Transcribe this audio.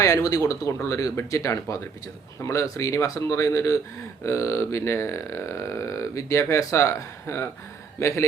അനുമതി കൊടുത്തുകൊണ്ടുള്ളൊരു ബഡ്ജറ്റാണ് ഇപ്പോൾ അവതരിപ്പിച്ചത്. നമ്മൾ ശ്രീനിവാസൻ എന്ന് പറയുന്നൊരു പിന്നെ വിദ്യാഭ്യാസ മേഖലയിൽ.